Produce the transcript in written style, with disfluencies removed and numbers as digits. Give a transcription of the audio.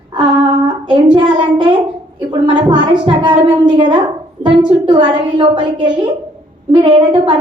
ఏం చేయాలంటే ఇప్పుడు మన ఫారెస్ట్ అకాడమీ ఉంది కదా, దాని చుట్టూ అడవి లోపలికి వెళ్ళి మీరు ఏదైతే